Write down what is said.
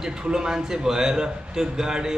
ठुलो मान्छे भएर त्यो गाडी।